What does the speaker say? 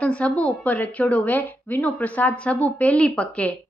सबूं ऊपर रख्योड़ो वे, विनो प्रसाद सबूं पहली पके।